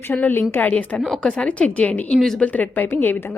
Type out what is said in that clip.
Link add చేస్తాను, ఒక్కసారి check చేయండి invisible thread piping ఏ విధంగా.